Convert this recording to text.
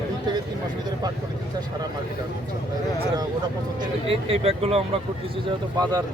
2 থেকে 3 মাসের ভিতরে পাট পলিথিন সারা মার্কেটে আসবে ইনশাআল্লাহ। এবং ওটা পছন্দ। এই ব্যাগগুলো আমরা করতেছি যেহেতু বাজার।